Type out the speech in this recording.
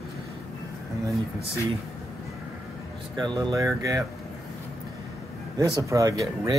And then you can see, just got a little air gap. This will probably get